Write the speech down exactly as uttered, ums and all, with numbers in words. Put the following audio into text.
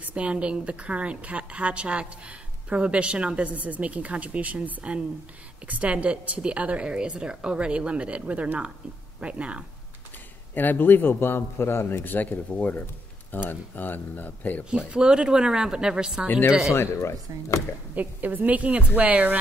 Expanding the current Hatch Act prohibition on businesses making contributions and extend it to the other areas that are already limited where they're not right now. And I believe Obama put out an executive order on, on uh, pay to play. He floated one around but never signed He never it. signed it, right. Okay. It, it was making its way around.